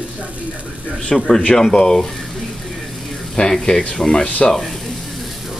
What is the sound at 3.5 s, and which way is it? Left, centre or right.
Rub, centre.